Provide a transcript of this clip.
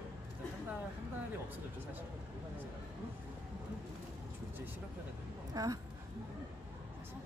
한 달이 없어졌죠, 사실. 졸지에 실업자가 되는 거예요.